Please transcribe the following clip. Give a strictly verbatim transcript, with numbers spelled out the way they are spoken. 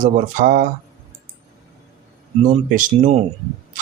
জবর ফা, নুন পেশ নু।